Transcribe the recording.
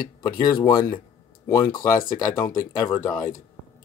But here's one classic I don't think ever died.